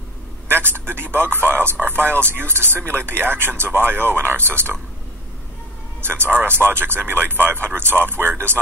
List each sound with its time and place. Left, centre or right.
0.5 s a man's voice: right
5.9 s a man's voice: right